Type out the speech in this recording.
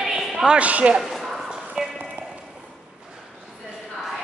Oh, shit.